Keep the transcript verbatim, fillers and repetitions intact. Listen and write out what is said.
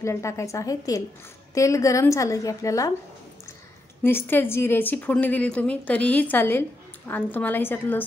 आपल्याला टाकायचं आहे तेल. तेल गरम झालं की आपल्याला नुसत्या जिऱ्याची फोडणी दिली तुम्ही तरीही चालेल आणि तुम्हाला ह्याच्यात लस.